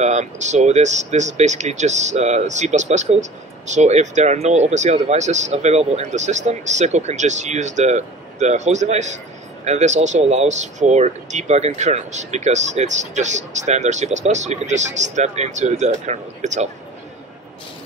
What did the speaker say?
So this is basically just C++ code. So if there are no OpenCL devices available in the system, SYCL can just use the host device. And this also allows for debugging kernels because it's just standard C++. You can just step into the kernel itself.